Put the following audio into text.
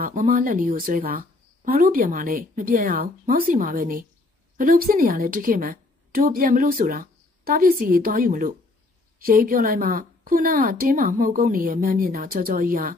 မမလက်လေးကိုဆွဲကဘာလို့ပြန်มาလဲမပြန်ရအောင်မောက်စီမှာပဲနေဘလို့ဖြစ်နေရလဲတခင်မှန်တို့ပြန်မလို့ဆိုတာတားပစ္စည်းတွေသွားယူမလို့ရိပ်ပြောလိုက်မှခုနကတင်းမာမှုတ်ကုတ်နေတဲ့မန်းမြင့်တာချောချောကြီးက။